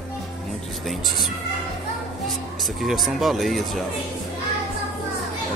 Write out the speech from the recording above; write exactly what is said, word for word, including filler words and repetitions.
Muitos dentes. Isso aqui já são baleias já.